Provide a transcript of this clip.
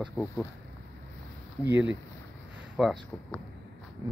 Поскольку ели, поскольку.